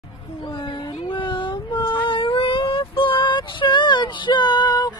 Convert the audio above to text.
When will my reflection show?